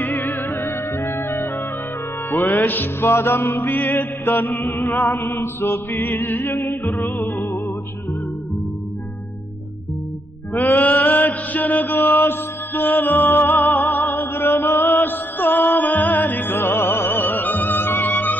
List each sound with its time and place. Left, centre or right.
0.0 s music: left
2.4 s chant: left
3.0 s chant: left
10.5 s mantra: left
11.9 s music: left
14.0 s music: left
14.7 s mantra: left
15.0 s music: left